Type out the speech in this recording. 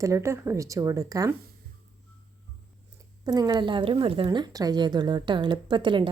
ഇതിലോട്ട് ഒഴിച്ചു കൊടുക്കാം. അപ്പോൾ നിങ്ങളെല്ലാവരും ഒരു തവണ ട്രൈ ചെയ്തോളൂ കേട്ടോ. എളുപ്പത്തിലുണ്ടാ.